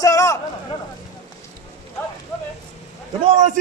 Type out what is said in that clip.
Democracy.